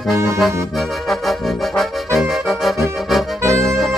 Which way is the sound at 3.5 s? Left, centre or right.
Right.